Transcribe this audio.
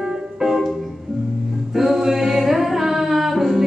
The way that I believe.